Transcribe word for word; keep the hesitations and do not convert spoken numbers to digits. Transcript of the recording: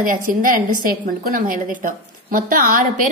எழுதியாச்சு. இந்த ரெண்டு ஸ்டேட்மெண்ட்டுக்கும் நம்ம எழுதிட்டோம். மொத்தம் ஆறு பேர்.